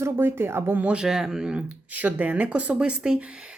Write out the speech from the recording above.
Зробити, або, може, щоденник особистий.